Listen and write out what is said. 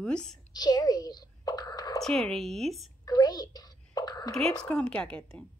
Cherries. Cherries. Grapes. Grapes को हम क्या कहते हैं?